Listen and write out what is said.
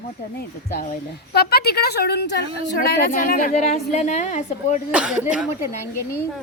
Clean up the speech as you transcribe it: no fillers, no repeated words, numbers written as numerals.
मोठा नाही तो चावायला. पप्पा, तिकडे सोडून चल, सोडायला चला. नांग्या जर असल्या ना, असं पोट जर धरलं ना मोठ्या नांग्यानी.